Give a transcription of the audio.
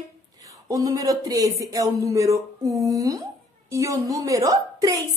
O número 13 é o número 1 e o número 3.